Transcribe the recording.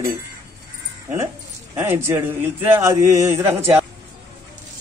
ఇచ్చాడు. వెళ్తే అది ఇది రకంగా.